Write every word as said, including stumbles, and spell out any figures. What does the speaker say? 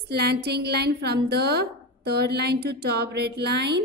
Slanting line from the third line to top red line.